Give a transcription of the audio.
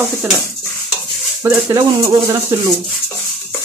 في التلون، بدأت تلون واخده نفس اللون.